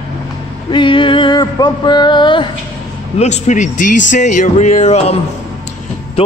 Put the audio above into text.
Rear bumper looks pretty decent. Your rear door.